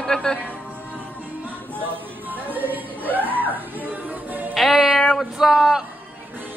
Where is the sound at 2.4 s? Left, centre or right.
Right.